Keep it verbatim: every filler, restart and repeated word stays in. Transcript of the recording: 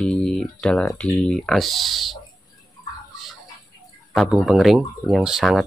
Di dalam di as tabung pengering yang sangat.